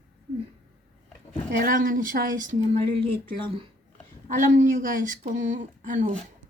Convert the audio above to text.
Kailangan yung size niya maliliit lang. Alam niyo guys kung ano.